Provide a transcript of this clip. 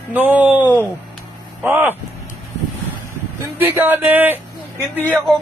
No! Ah! Hindi gani! Hindi ako.